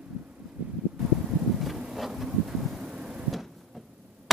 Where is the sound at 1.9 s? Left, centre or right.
Centre.